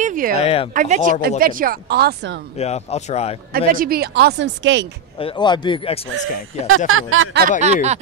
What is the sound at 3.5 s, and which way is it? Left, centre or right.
Speech, right.